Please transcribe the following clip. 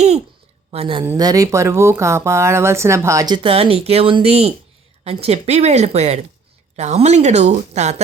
మనందరి పరువు కాపాడవలసిన బాధ్యత నీకే ఉంది అని చెప్పి వెళ్ళిపోయాడు. రామలింగడు తాత.